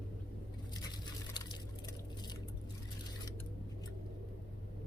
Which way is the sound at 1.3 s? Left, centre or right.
Centre.